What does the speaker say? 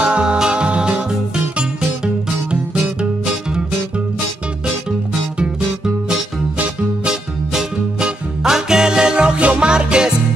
Aquel Elogio Márquez.